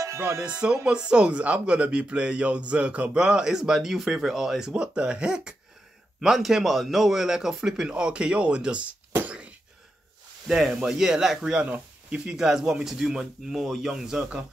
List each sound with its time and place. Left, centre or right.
0.0 s music: right
0.5 s speech: centre
9.2 s a sound: centre
10.5 s speech: centre
11.6 s speech: centre